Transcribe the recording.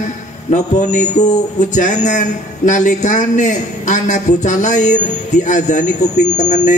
napa niku ujangan nalikane anak bocah lahir diadani kuping tengene.